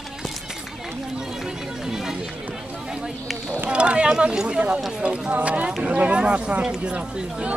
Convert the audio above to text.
Já mám.